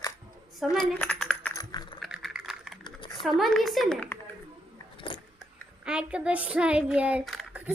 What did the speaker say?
Sana ne? Saman yesene. Arkadaşlar bir yer.